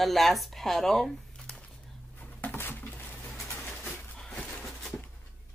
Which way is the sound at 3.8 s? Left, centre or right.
Centre.